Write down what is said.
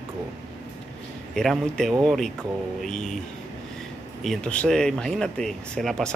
Era muy teórico y entonces imagínate, se la pasaba.